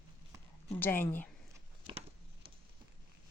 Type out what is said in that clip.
Дженні.